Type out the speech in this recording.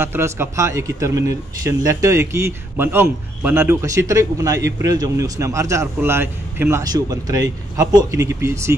Trust ka pha eki termination letter eki ban ong banadu ka sitrik ubnai April jong news nam arja arpulai phimla shu ban trei hapo kini ki PHC.